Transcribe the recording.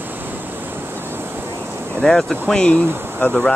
And there's the queen of the